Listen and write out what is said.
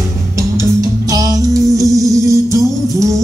I don't.